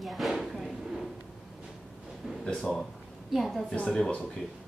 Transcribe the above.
Yeah, correct. That's all. Yeah, that's all. Yesterday was okay.